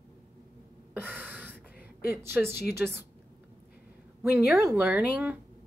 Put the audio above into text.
It's just, when you're learning,